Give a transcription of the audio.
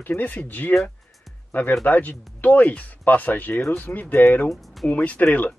Porque nesse dia, na verdade, dois passageiros me deram uma estrela.